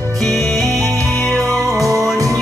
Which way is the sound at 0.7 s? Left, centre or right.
Right.